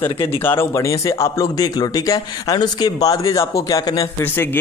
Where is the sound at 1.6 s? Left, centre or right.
Left.